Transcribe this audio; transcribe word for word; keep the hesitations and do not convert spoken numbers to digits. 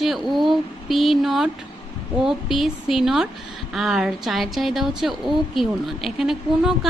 O P naught O P C naught, আর চায়ের চাহিদা হচ্ছে ও কিউ not. এখানে কোনো।